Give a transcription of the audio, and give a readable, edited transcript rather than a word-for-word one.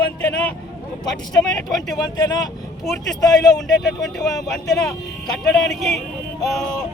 వంతెన, పటిష్టమైనటువంటి వంతెన, పూర్తి స్థాయిలో ఉండేటటువంటి వంతెన కట్టడానికి.